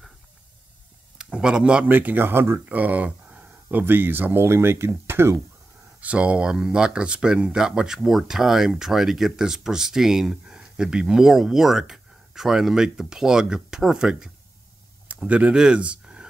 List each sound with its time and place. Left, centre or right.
1.1 s speech: centre
1.9 s speech: right
2.7 s speech: right
5.9 s speech: centre